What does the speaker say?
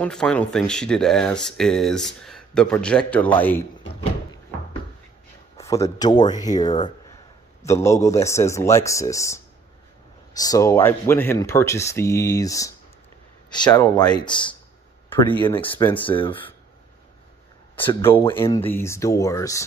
One final thing she did ask is the projector light for the door here, the logo that says Lexus. So I went ahead and purchased these shadow lights, pretty inexpensive, to go in these doors.